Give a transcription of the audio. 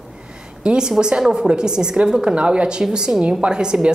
E se você é novo por aqui, se inscreva no canal e ative o sininho para receber